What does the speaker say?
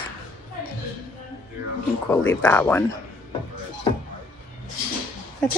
I think we'll leave that one. I